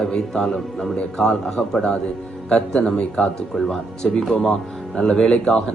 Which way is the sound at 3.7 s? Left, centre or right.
Centre.